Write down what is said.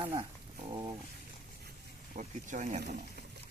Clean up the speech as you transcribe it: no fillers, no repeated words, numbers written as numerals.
না, ওর কিচ্ছু হয়নি এখনো।